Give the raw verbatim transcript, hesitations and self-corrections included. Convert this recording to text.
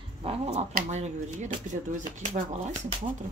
Vai rolar pra maioria da pilha dois aqui? Vai rolar esse encontro?